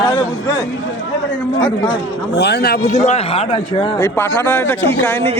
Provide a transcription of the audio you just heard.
হয় না বুঝলে হাট আছে। এই পাঠাটা এটা কি কাহিনী?